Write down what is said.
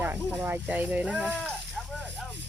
อย่างสบายใจเลยนะคะ